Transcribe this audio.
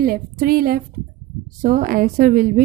Left, 3 left. So answer will be